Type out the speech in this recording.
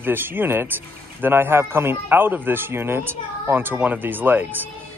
This unit than I have coming out of this unit onto one of these legs.